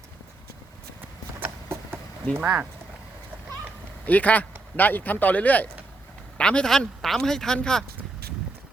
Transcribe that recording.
ดีมาก อีกค่ะ ได้อีกทำต่อเรื่อยๆ ตามให้ทัน ตามให้ทันค่ะ